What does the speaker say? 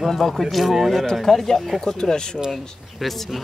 Tugomba kujya i Huye tukarya kuko turashonje. Uretse.